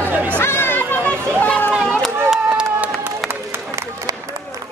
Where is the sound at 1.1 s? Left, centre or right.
Centre.